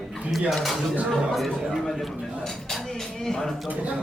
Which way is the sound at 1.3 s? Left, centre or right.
Centre.